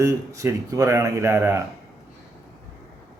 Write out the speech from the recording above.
ശരിക്കും പറയുകയാണെങ്കിൽ ആരാ?